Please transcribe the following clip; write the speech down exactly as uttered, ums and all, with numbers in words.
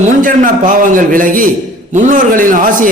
முன்ஜென்ம பாவங்கள் விலகி முன்னோர்களின் ஆசியை.